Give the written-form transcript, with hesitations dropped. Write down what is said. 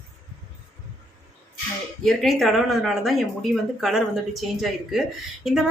ஏற்கனவே தடவுனதுனால தான் என் முடி வந்து கலர் வந்து அப்படி சேஞ்ச் ஆகிருக்கு. இந்த மாதிரி.